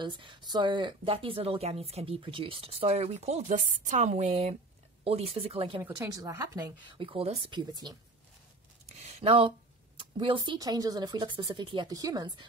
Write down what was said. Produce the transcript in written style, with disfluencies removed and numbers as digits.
So that these little gametes can be produced. So we call this time where all these physical and chemical changes are happening, we call this puberty. Now, we'll see changes, and if we look specifically at the humans,